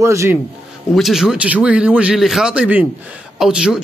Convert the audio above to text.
وتشويه لوجه لخاطب أو.